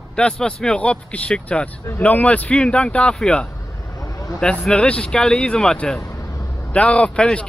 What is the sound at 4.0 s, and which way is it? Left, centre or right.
Vehicle, left.